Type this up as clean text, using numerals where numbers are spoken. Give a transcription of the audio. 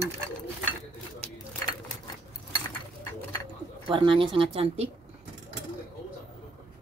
Warnanya sangat cantik.